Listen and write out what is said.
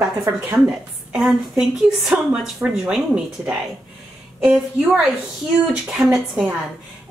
Becca from ChemKnits, and thank you so much for joining me today. If you are a huge ChemKnits fan